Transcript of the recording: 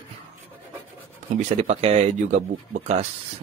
Bisa dipakai juga bekas.